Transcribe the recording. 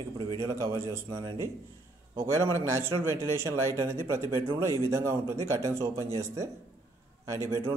ఇప్పుడు వీడియోలో కవర్ చేస్తున్నానండి. ఒకవేళ మనకు natural ventilation light అనేది ప్రతి బెడ్రూమ్లో ఈ విధంగా ఉంటుంది కర్టెన్స్ ఓపెన్ చేస్తే. అండ్ ఈ బెడ్రూమ్.